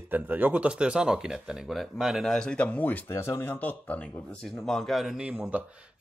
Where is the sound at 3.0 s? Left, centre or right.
Left.